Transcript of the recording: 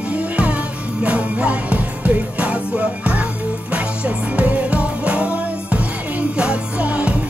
You have no right, because we're all precious little whores in God's sight.